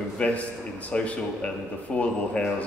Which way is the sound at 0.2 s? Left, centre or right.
Left.